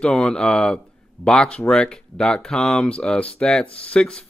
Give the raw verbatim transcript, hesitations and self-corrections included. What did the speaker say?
On uh, BoxRec dot com's uh, stats, six